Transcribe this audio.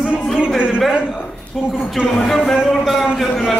Dur dedi, ben hukukçu olacağım, ben oradan anca duracağım.